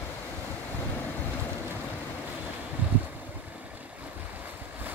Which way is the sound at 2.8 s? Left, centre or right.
Right.